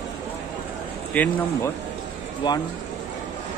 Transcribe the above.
Train number 1।